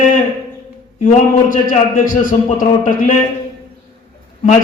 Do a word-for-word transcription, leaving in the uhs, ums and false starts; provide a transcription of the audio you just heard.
युवा मोर्चाचे अध्यक्ष संपतराव टकले.